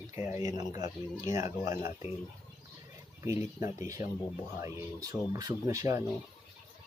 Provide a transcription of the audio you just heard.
Kaya yan ang ginagawa natin. Pilit natin siyang bubuhayin. So busog na siya, no?